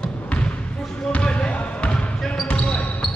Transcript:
Push it one way, Nick. Channel one way.